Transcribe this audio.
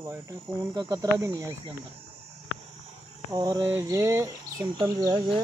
White है, खून का कतरा भी नहीं है इसके अंदर। और ये सिम्टम जो है ये।